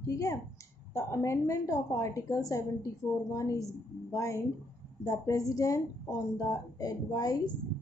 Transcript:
ठीक है। The amendment of Article 74(1) is bind the President on the advice.